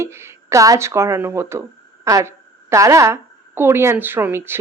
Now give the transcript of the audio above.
কাজ করানো হতো, আর তারা কোরিয়ান শ্রমিক ছিল।